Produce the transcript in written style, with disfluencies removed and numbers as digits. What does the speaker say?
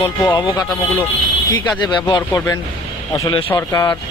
অবকাঠামোগুলো কি কাজে ব্যবহার করবেন আসলে সরকার।